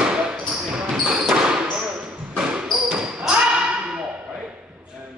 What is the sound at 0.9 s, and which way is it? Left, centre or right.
Basketball bounce, centre.